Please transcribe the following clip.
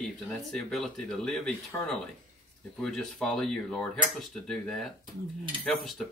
And that's the ability to live eternally if we'll just follow you, Lord. Help us to do that. Mm-hmm. Help us to